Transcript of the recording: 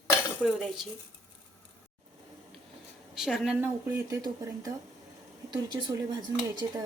उकळी येऊ द्यायची. शेरण्यांना उकळी येते तोपर्यंत तुरीचे सोले भाजून घ्यायचे.